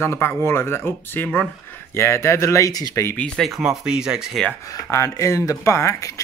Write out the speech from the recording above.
On the back wall over there. Oh, see him run? Yeah, they're the latest babies. They come off these eggs here. And in the back,